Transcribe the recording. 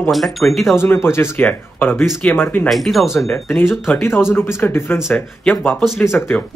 1,20,000 में परचेस किया है और अभी इसकी MRP 90,000 है, तो ये जो 30,000 रुपीज का डिफरेंस है ये आप वापस ले सकते हो।